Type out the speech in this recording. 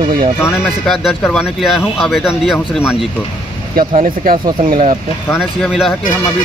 थाने में शिकायत दर्ज करवाने के लिए आया हूँ, आवेदन दिया हूँ श्रीमान जी को। क्या थाने से क्या आश्वासन मिला है आपको? थाने से यह मिला है कि हम अभी।